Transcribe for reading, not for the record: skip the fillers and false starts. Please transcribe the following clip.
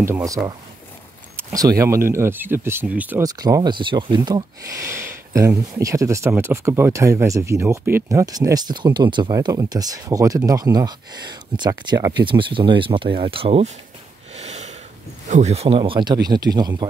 Könnte man sagen. So, hier haben wir nun, sieht ein bisschen wüst aus, klar, es ist ja auch Winter. Ich hatte das damals aufgebaut, teilweise wie ein Hochbeet, ne? Das sind Äste drunter und so weiter und das verrottet nach und nach und sackt hier ab. Jetzt muss wieder neues Material drauf. Oh, hier vorne am Rand habe ich natürlich noch ein paar